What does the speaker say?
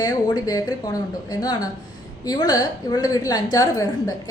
ഓടി ബേക്കറി പോകണമുണ്ടോ എന്നതാണ്. ഇവളുടെ വീട്ടിൽ 5-6 പേരുണ്ട്.